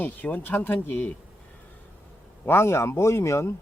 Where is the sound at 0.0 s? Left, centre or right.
Left.